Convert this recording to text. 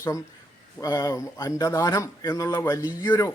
അന്നദാനം എന്നുള്ള വലിയൊരു